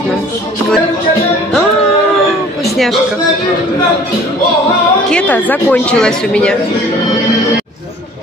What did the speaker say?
Вкусняшка. Кета закончилась у меня.